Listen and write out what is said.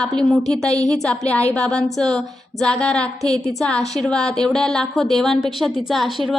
आपली मोठी ताई हीच आपल्या आईबाबांचं जागा राखते. तिचा आशीर्वाद एवढ्या लाखो देवांपेक्षा तिचा आशीर्वाद.